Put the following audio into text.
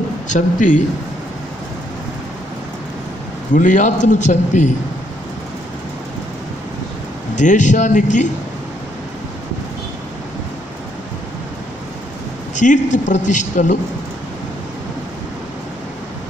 చంపి, గొలియాతును చంపి దేశానికి కీర్తి ప్రతిష్టలు.